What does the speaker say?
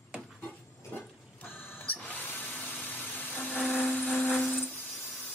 (no speech)